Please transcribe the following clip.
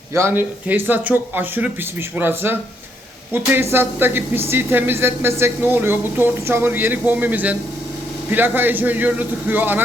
Yani tesisat çok aşırı pismiş burası. Bu tesisattaki pisliği temizletmezsek ne oluyor? Bu tortu çamur yeni kombimizin plaka eşanjörünü tıkıyor. Ana